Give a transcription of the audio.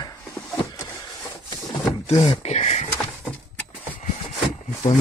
Так.